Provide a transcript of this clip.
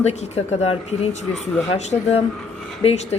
Dakika kadar pirinç ve suyu haşladım. 5